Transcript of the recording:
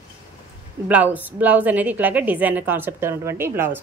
Blouse అనేది ఇట్లాగే designer కాన్సెప్ట్తో ఉన్నటువంటి బ్లౌజ్.